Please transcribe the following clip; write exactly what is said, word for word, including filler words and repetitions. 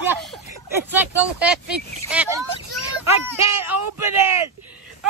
It's like a laughing cat. I can't open it.